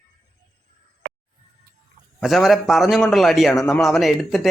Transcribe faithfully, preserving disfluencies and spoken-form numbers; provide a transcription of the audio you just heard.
മച്ചാൻ പറഞ്ഞും കൊണ്ടുള്ള അടിയാണ്. നമ്മൾ അവനെ എടുത്തിട്ടേ.